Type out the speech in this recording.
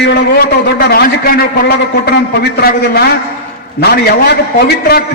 ಒಳಗೋ ಅಥವಾ ದೊಡ್ಡ ರಾಜಕಾರಣಿ ಕೊಳ್ಳಗ ಕೊಟ್ಟರೆ ನಾನು ಪವಿತ್ರ ಆಗುದಿಲ್ಲ. ನಾನು ಯಾವಾಗ ಪವಿತ್ರ ಆಗ್ತೀನಿ.